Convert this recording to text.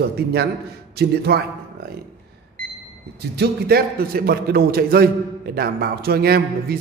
Tin nhắn trên điện thoại. Đấy. Trước khi test tôi sẽ bật cái đồ chạy dây để đảm bảo cho anh em là.